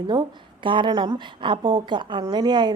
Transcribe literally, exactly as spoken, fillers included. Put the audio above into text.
കാരണം ആ പോക്ക് അങ്ങനെയായിരുന്നു.